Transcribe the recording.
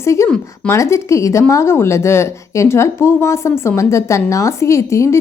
இசையும் மனதிற்கு இதமாக உள்ளது என்றால் பூவாசம் சுமந்த தன் நாசியை தீண்டி.